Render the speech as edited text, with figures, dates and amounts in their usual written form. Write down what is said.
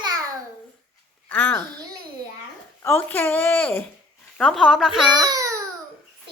อ้าว สีเหลือง โอเค น้องพร้อมแล้วคะ Blue.